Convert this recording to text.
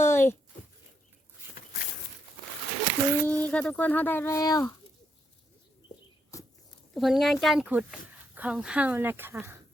ย นี่ค่ะทุกคนเขาได้แล้ว ผลงานการขุดของเฮานะคะ